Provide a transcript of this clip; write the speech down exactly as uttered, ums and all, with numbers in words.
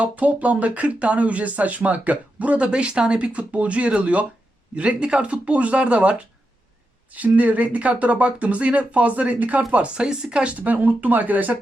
Toplamda kırk tane ücretsiz açma hakkı. Burada beş tane epik futbolcu yer alıyor. Renkli kart futbolcular da var. Şimdi renkli kartlara baktığımızda yine fazla renkli kart var. Sayısı kaçtı, ben unuttum arkadaşlar.